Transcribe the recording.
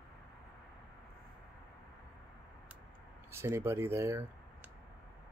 Is anybody there?